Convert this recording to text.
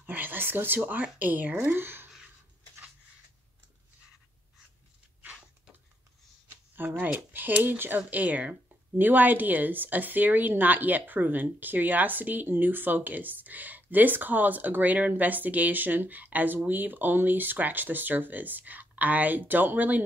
All right, let's go to our air. All right, Page of Air. New ideas, a theory not yet proven, curiosity, new focus. This calls a greater investigation as we've only scratched the surface. I don't really